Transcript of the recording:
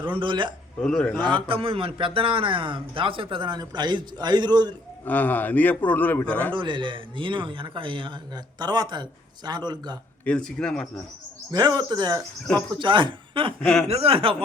2 రోజులే. 2 రోజులేనా? అంతకుముందు మన పెద్దనాన్న దాస పెద్దనాన్న ఇప్పుడు 5 రోజులు. ఆహా, నీ ఎప్పుడు 2 రోజులు పెట్టారా? 2 రోజులే. నేను వెనక తర్వాత చాలా రోజులుగా. ఏది చికెనా మటనా? మేము వస్తుంది పప్పు చారు. నిజమే.